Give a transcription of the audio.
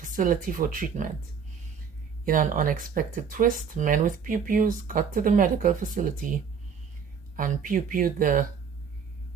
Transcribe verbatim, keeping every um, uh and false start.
Facility for treatment. In an unexpected twist, men with pew-pews got to the medical facility and pew-pewed the